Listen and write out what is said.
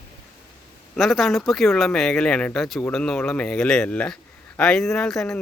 നല്ല തണുപ്പൊക്കെയുള്ള മേഖലയാണ് കേട്ടോ, ചൂടൊന്നുമുള്ള മേഖലയല്ല. ആയതിനാൽ തന്നെ.